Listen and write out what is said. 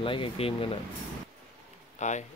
Lấy cây kim coi nè. Đây.